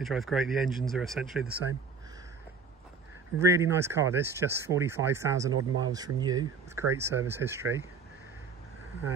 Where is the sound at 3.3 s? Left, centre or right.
Centre.